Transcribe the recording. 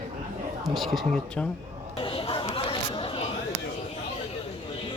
맛있게 생겼죠?